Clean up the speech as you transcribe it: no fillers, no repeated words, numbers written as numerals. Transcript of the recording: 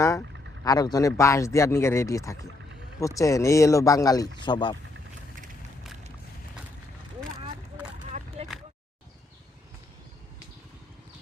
আরেকজনে বাঁশ দেওয়ার নিয়ে রেডি থাকে, বুঝছেন? এই এলো বাঙালি স্বভাব।